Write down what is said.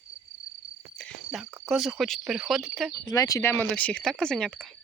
Так, кози хочуть переходити, значить, йдемо до всіх, так, козенятка?